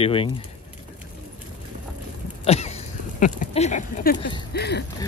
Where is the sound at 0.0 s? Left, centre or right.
Centre.